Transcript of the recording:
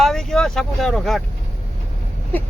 આવી ગયો સાપુતારાનો ઘાટ.